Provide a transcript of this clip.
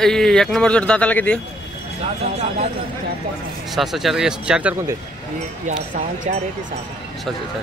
एक नंबर जोड दादाला किती? 6 6 4 4 4 कोणते? या 6 4 आहे, ते 6. 6 4.